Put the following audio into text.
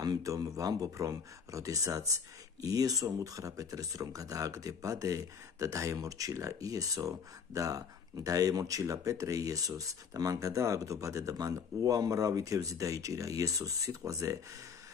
ამიტომ ვამბობ, რომ როდესაც იესომ უთხრა პეტრეს, რომ გადააგდე ბადე და დაემორჩილა იესო და დაემორჩილა პეტრე იესოს და მან გადააგდო ბადე და მან უამრავი თევზი დაიჭირა იესოს სიტყვაზე.